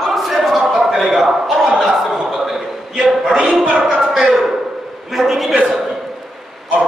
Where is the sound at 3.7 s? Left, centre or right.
Right.